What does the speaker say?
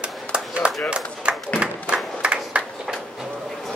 Good job, Jeff.